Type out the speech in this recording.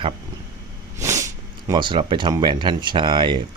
ครับ เหมาะสำหรับไปทำแหวนท่านชาย